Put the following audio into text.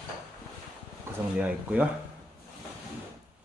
구성되어 있고요.